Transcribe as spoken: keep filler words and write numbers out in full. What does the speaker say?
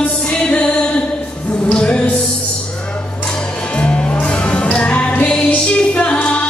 Considered the worst. That day she found.